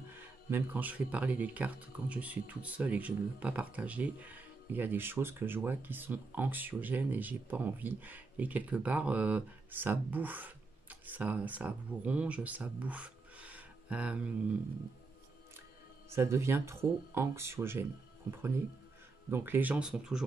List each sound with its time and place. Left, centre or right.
0.1 s speech: centre
16.1 s speech: centre
19.3 s speech: centre